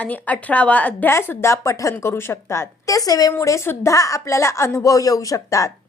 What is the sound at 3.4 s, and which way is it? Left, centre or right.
A woman's voice, left.